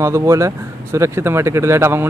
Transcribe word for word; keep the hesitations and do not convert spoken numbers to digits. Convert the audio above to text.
അതുപോലെ സുരക്ഷിതമായിട്ട് കിടിലായിട്ട് അവൻ.